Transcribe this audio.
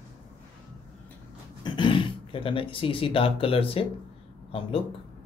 क्या करना है, इसी डार्क कलर से हम लोग।